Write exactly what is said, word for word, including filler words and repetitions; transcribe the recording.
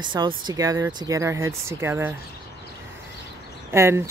Ourselves together, to get our heads together, and